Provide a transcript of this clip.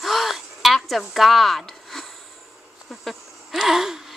Act of God.